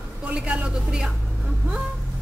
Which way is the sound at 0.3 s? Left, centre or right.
Centre.